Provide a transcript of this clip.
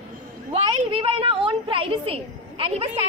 While we were in our own privacy, and he was standing.